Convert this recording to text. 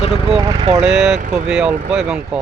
যতটুকু পড়ে খুবই অল্প এবং কম।